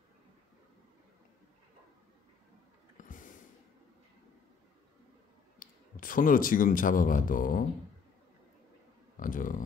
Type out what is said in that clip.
손으로 지금 잡아봐도 아주.